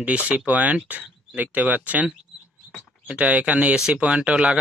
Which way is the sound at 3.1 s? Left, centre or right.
Right.